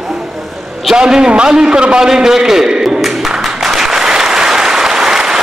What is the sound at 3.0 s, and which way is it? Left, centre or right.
Applause, centre.